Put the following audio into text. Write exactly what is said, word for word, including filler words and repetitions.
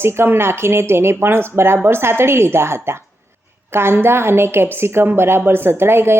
Capsicum નાખીને તેને પણ બરાબર સાતળી લીધા હતા. કાંદા અને કેપ્સિકમ બરાબર સતળાઈ ગયા.